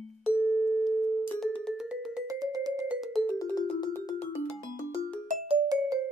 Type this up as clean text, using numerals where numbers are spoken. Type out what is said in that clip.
(no speech)